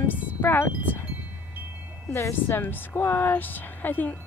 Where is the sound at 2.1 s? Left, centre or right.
Left.